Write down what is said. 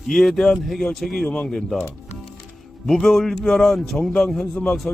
이에 대한 해결책이 요망된다. 무분별한 정당 현수막.